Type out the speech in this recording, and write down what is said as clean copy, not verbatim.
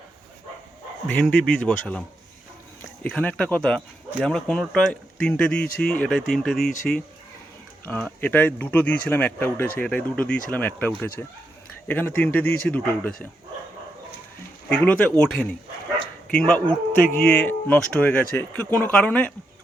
ভেন্ডি বীজ বসালাম। এখানে একটা কথা যে আমরা কোনোটায় তিনটে দিয়েছি, এটাই তিনটে দিয়েছি, এটাই দুটো দিয়েছিলাম একটা উঠেছে, এটাই দুটো দিয়েছিলাম একটা উঠেছে, এখানে তিনটে দিয়েছি দুটো উঠেছে। এগুলোতে ওঠেনি কিংবা উঠতে গিয়ে নষ্ট হয়ে গেছে কি কোনো কারণে।